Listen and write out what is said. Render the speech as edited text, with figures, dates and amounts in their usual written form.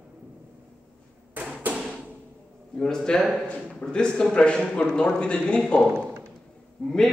You understand? But this compression could not be the uniform. Maybe.